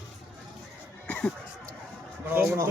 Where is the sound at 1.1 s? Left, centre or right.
Centre.